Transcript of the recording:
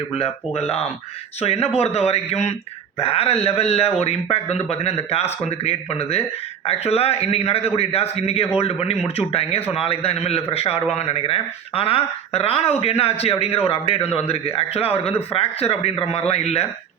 வீடியோக்குள்ளே போகலாம். ஸோ என்னை பொறுத்த வரைக்கும் வேறு லெவலில் ஒரு இம்பேக்ட் வந்து பார்த்தீங்கன்னா இந்த டாஸ்க் வந்து கிரியேட் பண்ணுது. ஆக்சுவலாக இன்றைக்கி நடக்கக்கூடிய டாஸ்க் இன்றைக்கே ஹோல்டு பண்ணி முடிச்சு விட்டாங்க. ஸோ நாளைக்கு தான் இனிமேல் ஃப்ரெஷ்ஷாக ஆடுவாங்கன்னு நினைக்கிறேன். ஆனால் ராணவுக்கு என்ன ஆச்சு அப்படிங்கிற ஒரு அப்டேட் வந்து வந்திருக்கு. ஆக்சுவலாக அவருக்கு வந்து ஃப்ராக்சர் அப்படின்ற மாதிரிலாம் இல்லை.